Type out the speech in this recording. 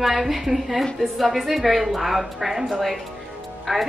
My opinion. This is obviously a very loud brand, but like I